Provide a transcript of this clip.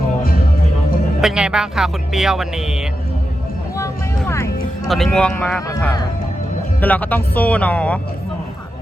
เป็นไงบ้างคะคุณเปรี้ยววันนี้ ง่วงไม่ไหว ตอนนี้ง่วงมากเลยค่ะ แต่เราก็ต้องสู้เนาะ